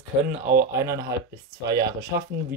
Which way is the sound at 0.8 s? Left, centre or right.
Centre.